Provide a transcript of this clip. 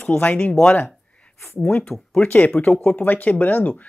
Vai indo embora muito. Por quê? Porque o corpo vai quebrando.